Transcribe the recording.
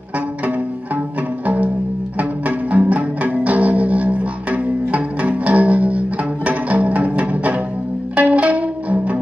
(no speech)